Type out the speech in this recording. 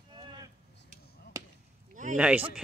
Nice.